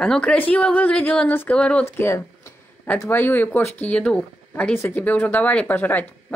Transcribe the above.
Оно красиво выглядело на сковородке. Отвоюю кошке еду. Алиса, тебе уже давали пожрать.